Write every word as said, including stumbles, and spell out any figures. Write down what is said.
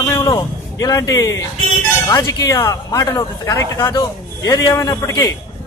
సమయంలో ఇలాంటి రాజకీయ మాటలు కరెక్ట్ కాదు. ఏది ఏమైనప్పటికీ.